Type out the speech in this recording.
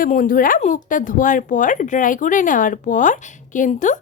বন্ধুরা, মুখটা ধোয়ার পর ড্রাই করে নেওয়ার পর কিন্তু